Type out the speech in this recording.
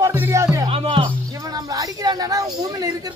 போறது கிடையாது. ஆமா. இவன் நம்மள அடிக்கிறான்னா பூமியில இருக்கிற.